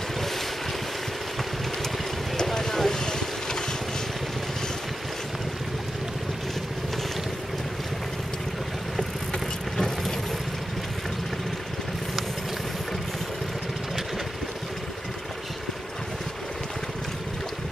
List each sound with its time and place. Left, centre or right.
2.4 s boat: centre
9.8 s vehicle: centre